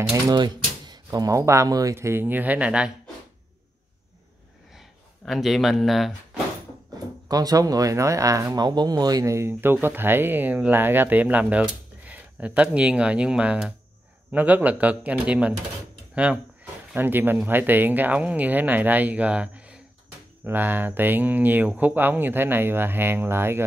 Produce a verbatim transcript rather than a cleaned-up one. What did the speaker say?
hai mươi. Còn mẫu ba mươi thì như thế này đây. Anh chị mình con số người nói à mẫu bốn mươi này tôi có thể là ra tiệm làm được, tất nhiên rồi, nhưng mà nó rất là cực anh chị mình, thấy không? Anh chị mình phải tiện cái ống như thế này đây, rồi là tiện nhiều khúc ống như thế này và hàng lại rồi.